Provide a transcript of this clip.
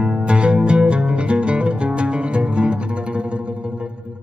(no speech)